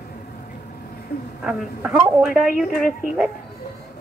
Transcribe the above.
How old are you to receive it?